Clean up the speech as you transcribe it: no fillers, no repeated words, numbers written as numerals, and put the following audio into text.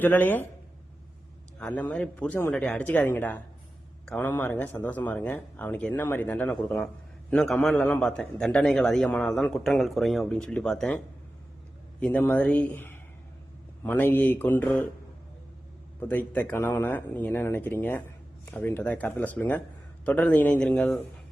சொல்லலையே. அந்த மாதிரி புருஷன் முன்னாடி அடிச்சுக்காதீங்கடா. கவனமாக இருங்க, சந்தோஷமாக இருங்க. அவனுக்கு என்ன மாதிரி தண்டனை கொடுக்கலாம்? இன்னும் கமாண்ட்லலாம் பார்த்தேன், தண்டனைகள் அதிகமானால் தான் குற்றங்கள் குறையும் அப்படின்னு சொல்லி பார்த்தேன். இந்த மாதிரி மனைவியை கொன்று புதைத்த கணவனை நீங்கள் என்ன நினைக்கிறீங்க அப்படின்றத கருத்தில் சொல்லுங்கள். தொடர்ந்து இணைந்திருங்கள்.